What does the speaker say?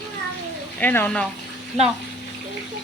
এ নাও নাও নাও।